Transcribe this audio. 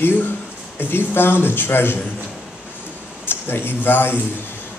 If you found a treasure that you value